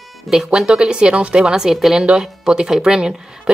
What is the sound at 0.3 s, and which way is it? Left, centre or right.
Speech, centre.